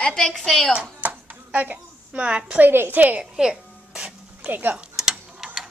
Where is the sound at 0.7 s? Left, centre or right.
Right.